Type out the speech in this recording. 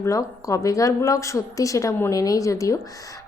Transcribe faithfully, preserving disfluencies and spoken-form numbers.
Blog, কবেকার blog সত্যি সেটা মনে নেই যদিও।